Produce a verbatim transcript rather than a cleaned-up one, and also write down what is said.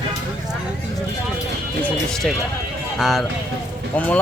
তিনশো বিশ টাকা। আর কমলা?